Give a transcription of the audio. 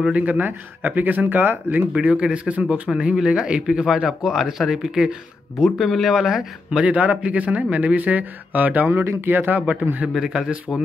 Downloading करना है। Application का लिंक वीडियो के डिस्क्रिप्शन बॉक्स में नहीं मिलेगा। APK file आपको RSR APK boot पे मिलने वाला है। मज़ेदार एप्लीकेशन है, मैंने भी इसे डाउनलोडिंग किया था, बट मेरे ख्याल से इस फ़ोन।